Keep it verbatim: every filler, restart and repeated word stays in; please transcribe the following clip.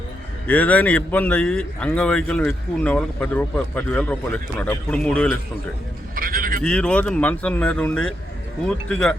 ఏదైనా ఇబ్బంది అయ్యి అంగవైకల్యం ఎక్కువ ఉన్న వాళ్ళకి పది రూపాయలు పదివేల రూపాయలు ఇస్తున్నాడు. అప్పుడు మూడు వేలు ఇస్తుంటే ఈ రోజు మంచం మీద ఉండి పూర్తిగా.